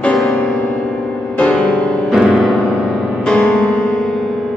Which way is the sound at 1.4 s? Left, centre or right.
Left.